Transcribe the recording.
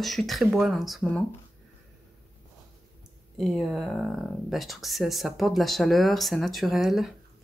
Je suis très bois là en ce moment. Et je trouve que ça porte de la chaleur, c'est naturel.